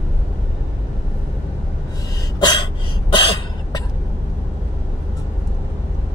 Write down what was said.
(no speech)